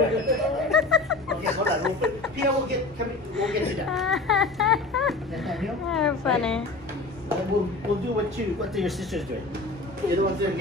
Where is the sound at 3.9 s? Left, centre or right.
Centre.